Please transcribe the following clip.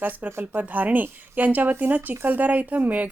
विकास प्रकल्प धारणी यांच्या वतीनं चिखलदरा इथं.